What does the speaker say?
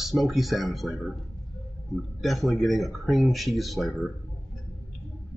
Smoky salmon flavor. I'm definitely getting a cream cheese flavor.